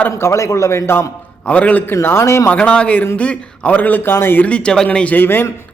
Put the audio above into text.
கவலை கொள்ள வேண்டாம். அவர்களுக்கு நானே மகனாக இருந்து அவர்களுக்கான இறுதிச் சடங்கினை செய்வேன்.